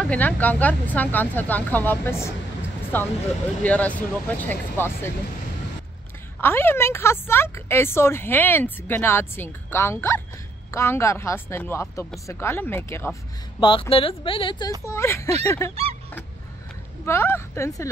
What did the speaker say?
Գնանք կանգ առ, հուսանք անցած անգամվա պես 20-30 րոպե չենք սպասելու։ Այո, մենք հասանք, այսօր հենց գնացինք կանգ առ, կանգ առ հասնելն ու ավտոբուսը գալը մեկ եղավ։ Բախտներս բերեց այսօր։ Բա, տենց էլ։